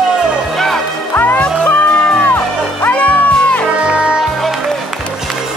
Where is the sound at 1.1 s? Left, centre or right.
Left.